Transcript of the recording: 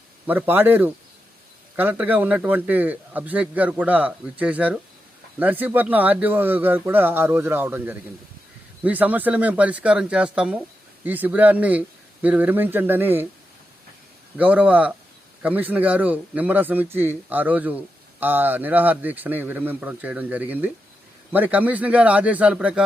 మరి పాడేరు కలెక్టర్గా ఉన్నటువంటి అభిషేక్ గారు కూడా విచ్చేశారు. నర్సీపట్నం ఆర్డీఓ గారు కూడా ఆ రోజు రావడం జరిగింది. మీ సమస్యలు మేము పరిష్కారం చేస్తాము, ఈ శిబిరాన్ని మీరు విరమించండి అని గౌరవ కమిషనర్ గారు నిమ్మరసం ఇచ్చి ఆ రోజు ఆ నిరాహార దీక్షని విరమింపడం చేయడం జరిగింది. మరి కమిషనర్ గారి ఆదేశాల ప్రకారం.